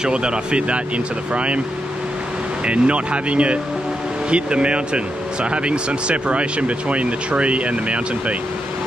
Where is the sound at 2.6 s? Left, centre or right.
Right.